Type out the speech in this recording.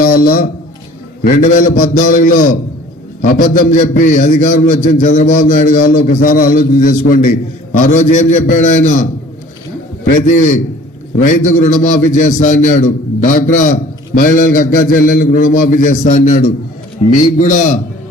వల్ల 2014లో అబద్ధం చెప్పి అధికారంలో వచ్చిన చంద్రబాబు నాయుడు గారు ఒకసారి ఆలోచన చేసుకోండి. ఆ రోజు ఏం చెప్పాడు ఆయన? ప్రతి రైతుకు రుణమాఫీ చేస్తా అన్నాడు. డ్వాక్రా మహిళలకు, అక్కా చెల్లెళ్ళకు రుణమాఫీ చేస్తా అన్నాడు. మీకు కూడా.